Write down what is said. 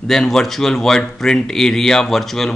Then virtual void print area, virtual